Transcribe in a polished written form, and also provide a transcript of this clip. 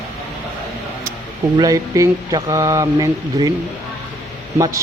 Kulay pink tsaka mint green. Match.